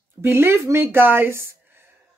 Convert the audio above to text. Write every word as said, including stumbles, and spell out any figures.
Believe me, guys.